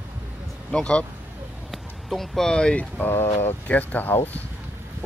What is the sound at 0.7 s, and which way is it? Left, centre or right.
Speech, centre.